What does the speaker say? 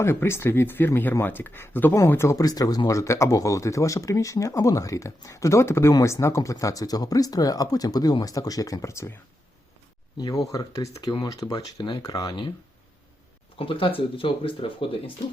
Пристрій від фірми Герматік. За допомогою цього пристрою ви зможете або холодити ваше приміщення, або нагріти. Тож давайте подивимось на комплектацію цього пристрою, а потім подивимось також, як він працює. Його характеристики ви можете бачити на екрані. В комплектацію до цього пристрою входить інструкція.